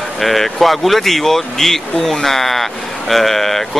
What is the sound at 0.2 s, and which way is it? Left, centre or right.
Speech, centre.